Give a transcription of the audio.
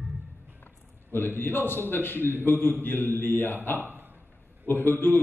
ولكن الا وصل داكشي للحدود ديال اللياقة وحدود.